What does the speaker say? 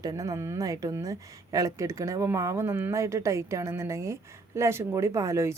തന്നെ നന്നായിട്ടൊന്ന് ഇളക്കിയെടുക്കണം. അപ്പോൾ മാവ് നന്നായിട്ട് ടൈറ്റ് ആണെന്നുണ്ടെങ്കിൽ ലേശം കൂടി പാലൊഴിച്ച്.